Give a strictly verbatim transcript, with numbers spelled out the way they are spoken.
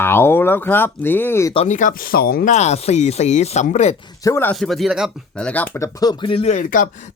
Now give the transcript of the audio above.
เอาแล้วครับ นี่ตอนนี้ครับสองหน้าสี่สีสำเร็จใช้เวลา สิบ นาทีแล้วครับนั่นแหละครับมันจะเพิ่มขึ้นเรื่อยๆนะครับ